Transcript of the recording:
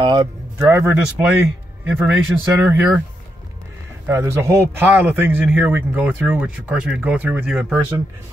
Driver display information center here. There's a whole pile of things in here we can go through, which of course we would go through with you in person.